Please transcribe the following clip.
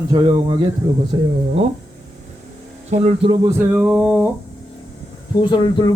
조용하게 들어보세요. 손을 들어보세요. 두 손을 들고.